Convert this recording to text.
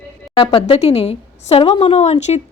त्या पद्धतीने सर्व मनोवांछित.